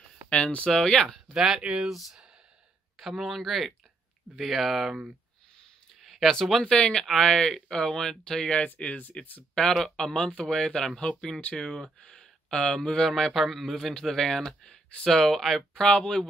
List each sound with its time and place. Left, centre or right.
0.3 s speech: left
0.7 s speech: centre
1.3 s speech: centre
5.9 s a sound: centre
6.7 s speech: centre
8.5 s speech: left
9.6 s speech: centre